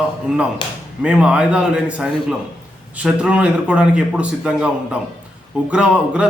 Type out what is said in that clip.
ఉన్నాం. మేము ఆయుధాలు లేని సైనికులం. శత్రువులను ఎదుర్కోవడానికి ఎప్పుడు సిద్ధంగా ఉంటాం. ఉగ్ర.